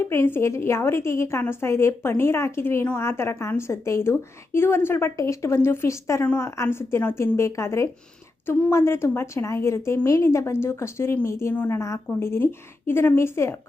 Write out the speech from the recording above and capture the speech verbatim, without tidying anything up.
Friends, ಯಾವ ರೀತಿಯಾಗಿ ಕಾಣಿಸ್ತಾ ಇದೆ, ಪನ್ನೀರ್ ಹಾಕಿದ್ವಿ ಏನೋ ಆ ಥರ ಕಾಣಿಸುತ್ತೆ ಇದು. ಇದು ಒಂದು ಸ್ವಲ್ಪ ಟೇಸ್ಟ್ ಬಂದು ಫಿಶ್ ಥರನೂ ಅನಿಸುತ್ತೆ ನಾವು ತಿನ್ನಬೇಕಾದ್ರೆ. ತುಂಬ ಅಂದರೆ ತುಂಬ ಚೆನ್ನಾಗಿರುತ್ತೆ. ಮೇಲಿಂದ ಬಂದು ಕಸ್ತೂರಿ ಮೇಥಿನೂ ನಾನು ಹಾಕ್ಕೊಂಡಿದ್ದೀನಿ. ಇದನ್ನು ಮಿಸ್.